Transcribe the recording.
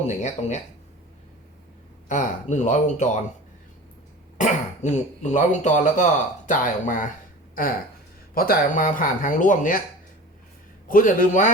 อย่างเงี้ยตรงเนี้ย100วงจร 100วงจรแล้วก็จ่ายออกมา พอจ่ายออกมาผ่านทางร่วมเนี้ย คุณอย่าลืมว่า